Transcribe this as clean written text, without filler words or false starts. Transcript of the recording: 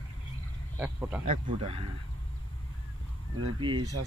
এক ফোঁটা। এক ফোঁটা, হ্যাঁ। পিএইচ।